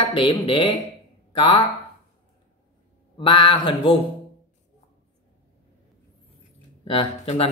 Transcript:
Các điểm để có 3 hình vuông. Chúng ta.